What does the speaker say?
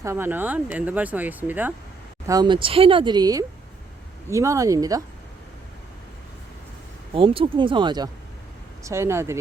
4만원 랜덤 발송하겠습니다. 다음은 차이나 드림 2만원입니다. 엄청 풍성하죠. 차이나 드림.